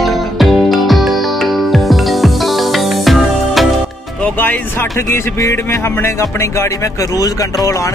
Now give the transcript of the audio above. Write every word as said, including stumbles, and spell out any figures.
तो गाइस साठ की स्पीड में हमने अपनी गाड़ी में cruise control on.